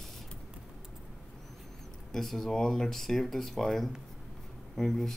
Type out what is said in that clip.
This is all. Let's save this file. Make this.